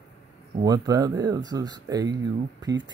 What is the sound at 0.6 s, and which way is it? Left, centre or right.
Speech, centre.